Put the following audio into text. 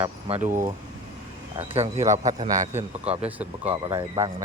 ครับมาดู เครื่องที่เราพัฒนาขึ้นประกอบด้วยส่วนประกอบอะไรบ้างนะ